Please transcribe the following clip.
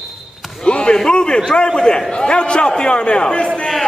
Move him, move him, drive with that. Now chop the arm out.